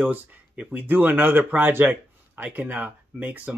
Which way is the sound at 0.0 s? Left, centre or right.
Right.